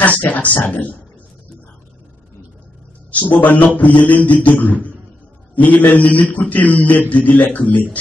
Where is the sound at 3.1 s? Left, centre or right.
Left.